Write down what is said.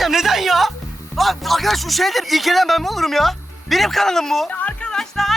Neden ya? Arkadaş şu şeydir ilk elden ben mi olurum ya? Benim kanalım bu. Arkadaşlar.